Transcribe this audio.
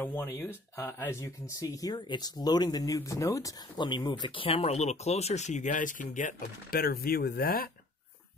I want to use. As you can see here, it's loading the Noogs nodes. Let me move the camera a little closer so you guys can get a better view of that.